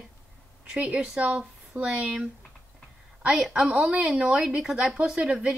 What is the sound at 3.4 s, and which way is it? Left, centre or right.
Speech, centre.